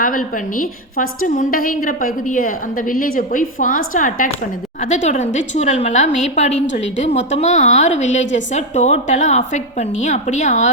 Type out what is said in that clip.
Travel பண்ணி first முண்டகைங்கிற பகுதியை அந்த வில்லேஜை போய் ஃபாஸ்ட்டாக அட்டாக் பண்ணுது. அதை தொடர்ந்து சூரல்மலா, மேப்பாடின்னு சொல்லிட்டு மொத்தமாக 6 வில்லேஜஸை டோட்டலாக அஃபெக்ட் பண்ணி அப்படியே